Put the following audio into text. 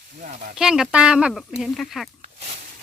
เมื่อบาท แข่งกับตามาแบบเห็นคักๆ